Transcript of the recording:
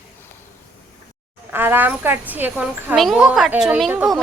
আর আম কাটছি এখন খাবো। Mango কাটছো, mango.